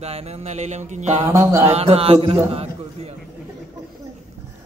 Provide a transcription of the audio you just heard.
നിലയിൽ നമുക്ക് കാണാൻ ഭയങ്കര കൊതിയാണ്. കൊതിയാണ്.